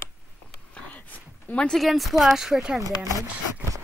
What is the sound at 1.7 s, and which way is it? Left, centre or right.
Speech, centre.